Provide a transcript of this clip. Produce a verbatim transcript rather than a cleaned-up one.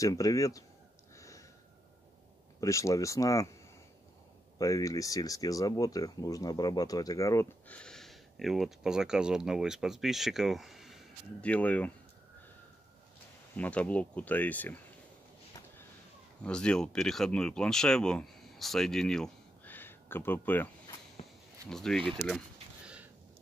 Всем привет! Пришла весна, появились сельские заботы, нужно обрабатывать огород. И вот по заказу одного из подписчиков делаю мотоблок Кутаиси. Сделал переходную планшайбу, соединил ка пэ пэ с двигателем.